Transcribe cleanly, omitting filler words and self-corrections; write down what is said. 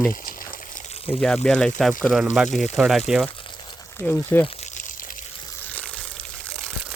નહીં. આ બેલા સાફ કરવાના બાકી છે થોડાક એવા, એવું છે.